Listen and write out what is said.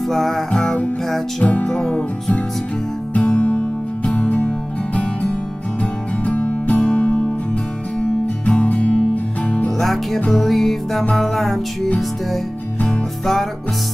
Fly, I will patch up the holes once again. Well, I can't believe that my lime tree is dead. I thought it was.